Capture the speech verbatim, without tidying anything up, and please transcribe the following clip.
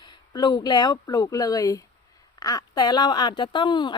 ปลูกแล้วปลูกเลย อะแต่เราอาจจะต้อง